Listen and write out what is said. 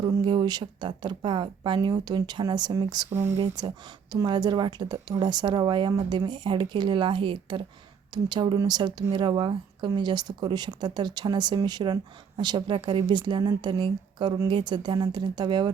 करून घेऊ शकता. तर पाणी ओतून छान असं मिक्स करून घ्यायचं. तुम्हाला जर वाटलं तर थोडासा रवा यामध्ये मी ॲड केलेला आहे, तर तुमच्या आवडीनुसार तुम्ही रवा कमी जास्त करू शकता. तर छान असं मिश्रण अशा प्रकारे भिजल्यानंतर करून घ्यायचं. त्यानंतर तव्यावर.